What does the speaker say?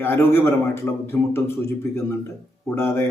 ആരോഗ്യപരമായിട്ടുള്ള ബുദ്ധിമുട്ടും സൂചിപ്പിക്കുന്നുണ്ട്. കൂടാതെ